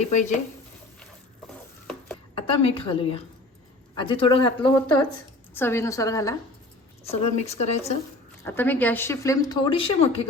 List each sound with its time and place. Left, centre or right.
2.3 s a woman's voice: centre
7.1 s speech: left
8.4 s a woman's voice: centre